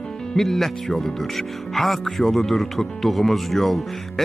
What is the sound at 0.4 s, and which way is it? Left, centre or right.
Speech, centre.